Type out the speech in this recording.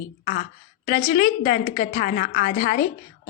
આ પ્રચલિત દંતકથાના આધારે.